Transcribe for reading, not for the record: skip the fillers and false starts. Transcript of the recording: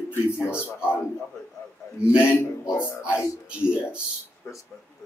Previous parliament, men of ideas.